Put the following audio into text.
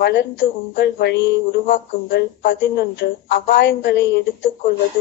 வளர்ந்து உங்கள் வழியை உருவாக்குங்கள். 11. அபாயங்களை எடுத்துக்கொள்வது.